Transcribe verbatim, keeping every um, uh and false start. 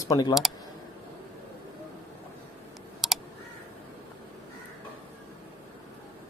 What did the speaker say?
பண்ணிக்கலாம்.